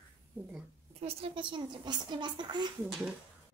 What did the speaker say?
Da. Deci trebuie ce nu trebuie să primească acolo.